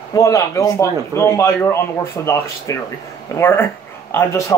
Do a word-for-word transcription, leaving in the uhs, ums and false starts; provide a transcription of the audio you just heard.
Well, no, going by He's three and three. going by your unorthodox theory, where I just help.